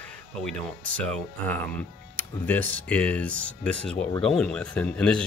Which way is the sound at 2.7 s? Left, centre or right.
Centre.